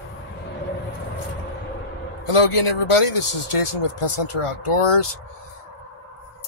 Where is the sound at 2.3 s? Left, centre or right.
Left.